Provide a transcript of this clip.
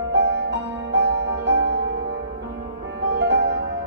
(no speech)